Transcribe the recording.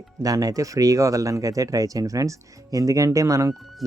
దాన్ని అయితే ఫ్రీగా వదలడానికి అయితే ట్రై చేయండి ఫ్రెండ్స్. ఎందుకంటే మనం